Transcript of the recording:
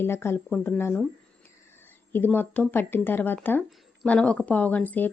ఇలా కలుపుకుంటున్నాను. ఇది మొత్తం పట్టిన తర్వాత మనం ఒక పావు గంట సేపు.